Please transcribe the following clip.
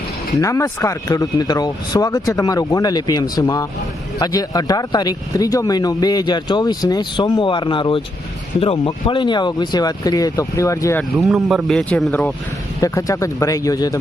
નમસ્કાર ખેડૂત મિત્રો, સ્વાગત છે તમારું ગોંડલ એપીએમસીમાં. આજે 18 તારીખ, ત્રીજો મહિનો 2024ને સોમવારના રોજ મિત્રો, મગફળીની આવક વિશે વાત કરીએ તો ફરીવાર જે આ ડૂમ નંબર 2 છે મિત્રો, તે ખચાખચ ભરાઈ ગયો છે.